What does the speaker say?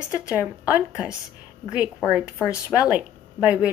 The term onkos, Greek word for swelling, by which